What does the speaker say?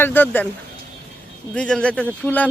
দৌড় দেন, দুইজন যাইতেছে ফুল।